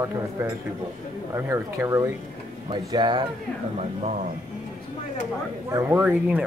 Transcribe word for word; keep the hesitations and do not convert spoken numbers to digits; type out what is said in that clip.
Talking with Spanish people. I'm here with Kimberly, my dad, and my mom. And we're eating at